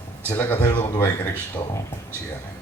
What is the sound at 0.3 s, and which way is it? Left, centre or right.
A woman's voice, left.